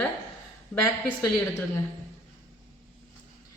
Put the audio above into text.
Back piece வெளியே எடுத்துருங்க.